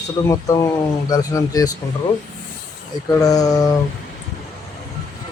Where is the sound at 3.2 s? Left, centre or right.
Centre.